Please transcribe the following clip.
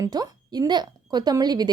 இந்த கொத்தமல்லி விதை.